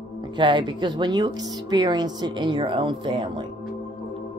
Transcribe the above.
Okay? Because when you experience it in your own family,